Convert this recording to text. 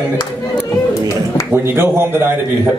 When you go home tonight, if you have